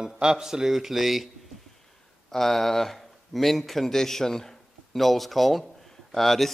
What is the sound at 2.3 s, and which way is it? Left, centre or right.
Speech, centre.